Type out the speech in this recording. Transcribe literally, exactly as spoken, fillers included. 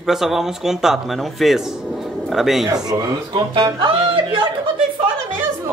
Pra salvar uns contatos, mas não fez. Parabéns. É, o problema dos contatos. Ah, pior que eu botei fora mesmo.